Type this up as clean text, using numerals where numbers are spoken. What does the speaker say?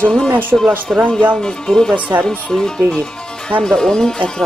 Füzulini məşhurlaşdıran yalnız duru və sərin suyu deyil, həm də onun ətrafı.